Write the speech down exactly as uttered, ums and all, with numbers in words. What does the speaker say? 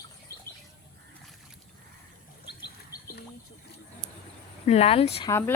লাল শাপলা।